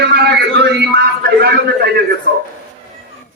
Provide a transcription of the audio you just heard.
মারা গেছো, এই মাছ চাইবা কেমনে চাইলে গেছো?